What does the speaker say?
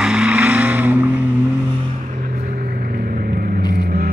(no speech)